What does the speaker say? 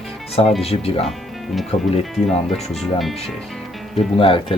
Sadece bir an. Bunu kabul ettiğin anda çözülen bir şey. Ve bunu ertele.